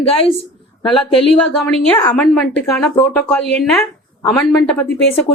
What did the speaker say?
Guys, நல்லா தெளிவா கவனிங்க. அமெண்ட்மெண்ட்டுக்கான புரோட்டோகால் என்ன, அமெண்ட்மெண்ட்டை பத்தி பேசக்கூடிய.